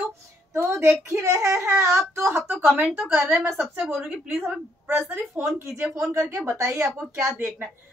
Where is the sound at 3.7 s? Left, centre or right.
Centre.